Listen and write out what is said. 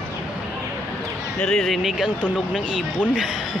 Naririnig ang tunog ng ibon.